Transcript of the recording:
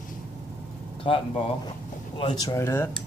Cotton ball lights right up.